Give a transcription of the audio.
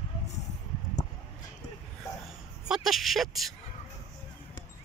What the shit?